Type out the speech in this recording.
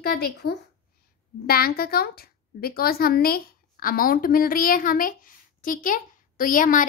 का देखो bank account, because हमने अमाउंट मिल रही है हमें, ठीक है, तो ये हमारे।